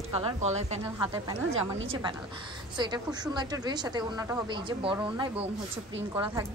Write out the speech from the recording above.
Colour, গলায় panel, হাতে panel, জামার নিচে প্যানেল। সো এটা খুব সুন্দর একটা ড্রেস, সাথে ওড়নাটা হবে এই যে বড় ওড়না এবং হচ্ছে প্রিন্ট করা থাকবে।